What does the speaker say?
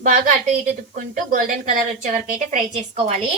బాగా అటు ఇటు తిప్పుకుంటూ గోల్డెన్ కలర్ వచ్చే వరకు అయితే ఫ్రై చేసుకోవాలి.